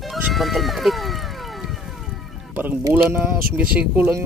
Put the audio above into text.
Si pantal makabit. Parang bula na sumisikul lang.